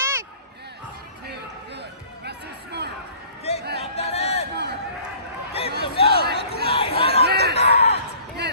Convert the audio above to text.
Yes, 2, good. Wrestle smart. Gabe, pop that head. Gabriel, no, look away. Head off the mat.